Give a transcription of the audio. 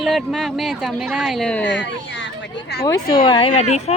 เลิศมากแม่จำไม่ได้เลย โอ้ยสวยสวัสดีค่ะ